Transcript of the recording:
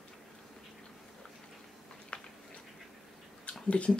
근데 진짜.